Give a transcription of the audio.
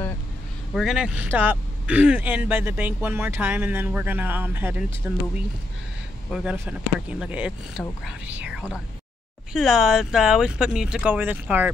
We're gonna stop in by the bank one more time, and then we're gonna head into the movies. But we gotta find a parking. Look at it, it's so crowded here. Hold on. Plaza. I always put music over this part.